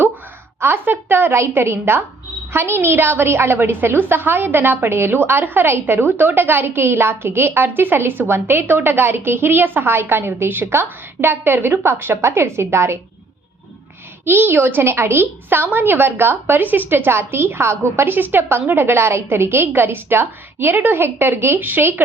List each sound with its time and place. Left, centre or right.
0.6 s a woman's voice: right
14.3 s a woman's voice: right